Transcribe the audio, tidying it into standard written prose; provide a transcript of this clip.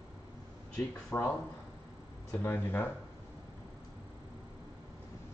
Jake Fromm to 99.